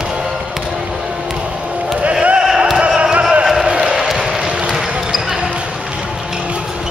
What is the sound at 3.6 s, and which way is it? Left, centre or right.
Basketball bounce, right.